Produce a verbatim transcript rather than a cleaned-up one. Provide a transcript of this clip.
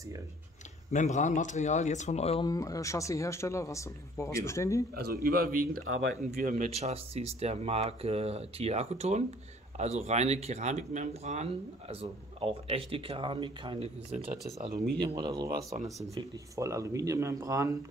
Zielen. Membranmaterial jetzt von eurem äh, Chassishersteller, was, woraus Genau. bestehen die? Also überwiegend arbeiten wir mit Chassis der Marke Thiel Accuton, also reine Keramikmembranen, also auch echte Keramik, keine gesintertes Aluminium oder sowas, sondern es sind wirklich voll Aluminiummembranen.